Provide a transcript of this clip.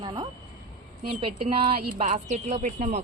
నేను పెట్టిన ఈ బాస్కెట్లో పెట్టిన.